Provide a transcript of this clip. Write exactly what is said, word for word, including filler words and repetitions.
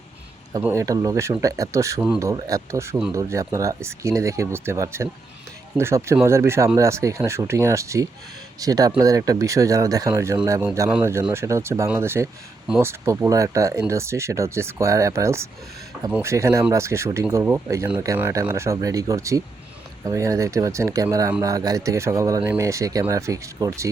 এবং এটার লোকেশনটা এত সুন্দর, এত সুন্দর যে আপনারা স্ক্রিনে দেখে বুঝতে পারছেন। কিন্তু সবচেয়ে মজার বিষয়, আমরা আজকে এখানে শুটিংয়ে আসছি সেটা আপনাদের একটা বিষয় জানা দেখানোর জন্য এবং জানানোর জন্য। সেটা হচ্ছে বাংলাদেশে মোস্ট পপুলার একটা ইন্ডাস্ট্রি, সেটা হচ্ছে স্কয়ার অ্যাপারেলস, এবং সেখানে আমরা আজকে শুটিং করব। এই জন্য ক্যামেরা ট্যামেরা সব রেডি করছি। এবং এখানে দেখতে পাচ্ছেন ক্যামেরা, আমরা গাড়ি থেকে সকালবেলা নেমে এসে ক্যামেরা ফিক্সড করছি।